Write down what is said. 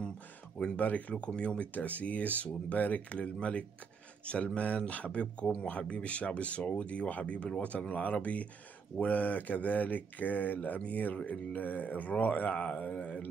ونبارك لكم يوم التأسيس، ونبارك للملك سلمان حبيبكم وحبيب الشعب السعودي وحبيب الوطن العربي، وكذلك الأمير الرائع.